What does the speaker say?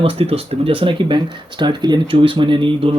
अस्तित्व असते. म्हणजे असं नाही की बँक स्टार्ट केली आणि 24 महिन्यांनी, 2.